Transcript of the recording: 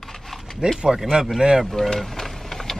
They fucking up in there, bro.